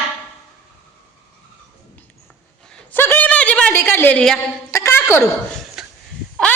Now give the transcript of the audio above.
सगळी माझी भांडी काढलेली या, तर का करू?